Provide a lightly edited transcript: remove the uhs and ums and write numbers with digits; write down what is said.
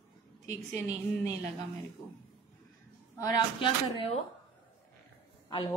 ठीक से नींद नहीं लगा मेरे को। और आप क्या कर रहे हो? हेलो।